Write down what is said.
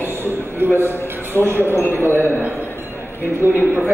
U.S. socio-political arena, including